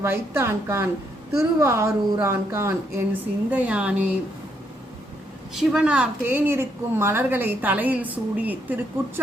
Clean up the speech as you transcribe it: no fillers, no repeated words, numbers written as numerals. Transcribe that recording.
வைத்தான் கான் திருவாரூரான் கான் என் சிந்தையானே. சிவனார் தேனிருக்கும் மலர்களை தலையில் சூடி.